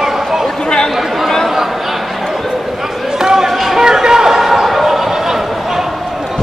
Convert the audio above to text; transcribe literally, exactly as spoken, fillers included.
Work it around, work it around. Go, go!